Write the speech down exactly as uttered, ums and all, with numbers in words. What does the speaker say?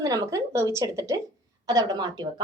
നമുക്ക് വേവിച്ചെടുത്തിട്ട് അതവിടെ മാറ്റി വെക്കാം.